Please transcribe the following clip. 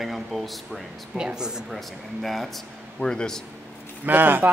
On both springs. Both are compressing, and that's where this mat.